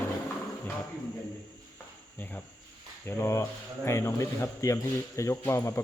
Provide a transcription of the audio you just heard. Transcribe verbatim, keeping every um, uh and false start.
นี่ครับ นี่ครับ เดี๋ยวรอให้น้องฤทธิ์นะครับ เตรียมที่จะยกว่าวมาประ